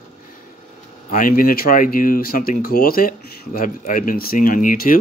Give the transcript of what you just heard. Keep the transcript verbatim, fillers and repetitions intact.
I'm gonna try to do something cool with it that I've, I've been seeing on YouTube.